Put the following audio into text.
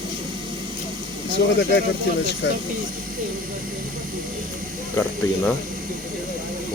Сколько такая картиночка? Картина.